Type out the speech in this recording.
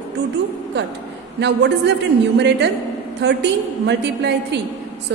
2 2 cut. Now what is left in numerator? 13 multiply 3. So